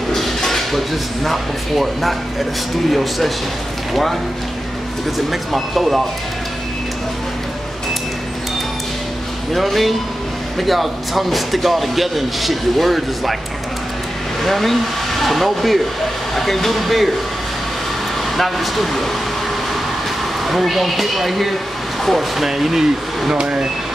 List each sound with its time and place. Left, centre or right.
0.1 s speech: centre
9.5 s speech: centre
14.4 s speech: centre
18.3 s speech: centre
20.4 s speech: centre
22.5 s speech: centre
23.3 s speech: right